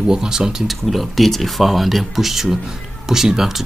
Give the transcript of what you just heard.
Work on something to quickly update a file and then push it back to.